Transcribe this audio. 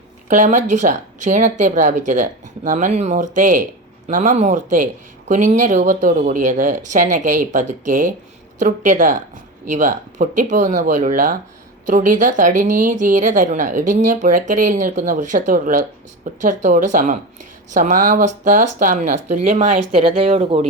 ക്ലമജുഷ ക്ഷീണത്തെ പ്രാപിച്ചത്. നമമൂർത്തേ കുനിഞ്ഞ രൂപത്തോടു കൂടിയത്. ശനകൈ പതുക്കെ. ത്രുട്യത ഇവ പൊട്ടിപ്പോകുന്ന പോലുള്ള. ത്രുടിത തടിനീതീര തരുണ ഇടിഞ്ഞ് പുഴക്കരയിൽ നിൽക്കുന്ന വൃക്ഷത്തോട് സമം. സമാവസ്ഥാസ്ഥാംന തുല്യമായ സ്ഥിരതയോടുകൂടി.